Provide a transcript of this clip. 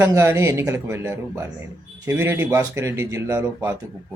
ఎన్నికలకు వెళ్లారు బాలినేని. చెవిరెడ్డి భాస్కర్ రెడ్డి జిల్లాలో పాతుకుపోయారు.